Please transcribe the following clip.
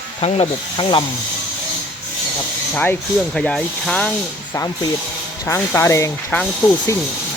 ทั้งระบบทั้งลำ นะครับใช้เครื่องขยายช้าง3เฟสช้างตาแดงช้างตู้ซิ่ง